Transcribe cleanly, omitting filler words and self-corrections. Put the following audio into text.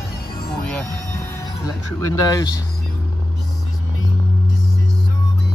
All your electric windows.